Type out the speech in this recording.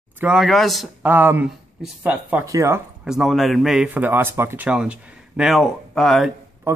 What's going on, guys? This fat fuck here has nominated me for the Ice Bucket Challenge. Now,